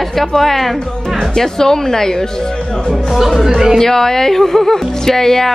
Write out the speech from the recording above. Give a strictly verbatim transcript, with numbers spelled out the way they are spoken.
Jag ska få hem. Jag somnar just. Ja, jag gjorde. Så jag.